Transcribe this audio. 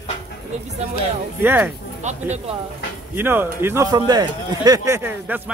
Maybe somewhere else. Yeah. Up in the clouds. You know, he's not from there. That's my.